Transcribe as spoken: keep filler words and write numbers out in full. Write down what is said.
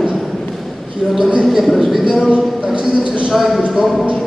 Χειροτονήθηκε πρεσβύτερος, ταξίδεψε στους Άγιους Τόπους.